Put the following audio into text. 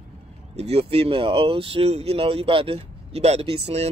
If you're a female, oh shoot, you know, you about to be slim.